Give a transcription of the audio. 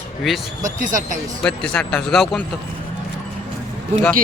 20 3228. 3228. गाव कोणतं? धुनकी.